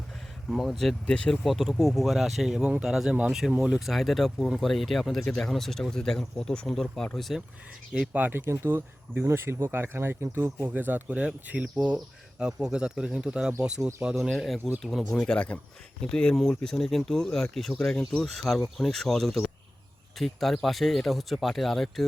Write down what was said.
যে দেশের কতটুকু উপকারে আসে এবং তারা যে মানুষের মৌলিক চাহিদাটা পূরণ করে, এটাই আপনাদেরকে দেখানোর চেষ্টা করছি। দেখেন কত সুন্দর পাট হয়েছে। এই পাটই কিন্তু বিভিন্ন শিল্প কারখানায় কিন্তু প্রক্রিয়াজাত করে কিন্তু তারা বস্ত্র উৎপাদনের গুরুত্বপূর্ণ ভূমিকা রাখেন। কিন্তু এর মূল পিছনে কিন্তু কৃষকরা কিন্তু সার্বক্ষণিক সহযোগিতা। ঠিক তার পাশে এটা হচ্ছে পাটের আরেকটি।